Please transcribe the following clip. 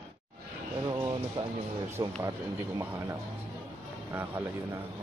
Pero nasaan yung restroom part? Hindi ko mahanap. Nakakalayo na ako.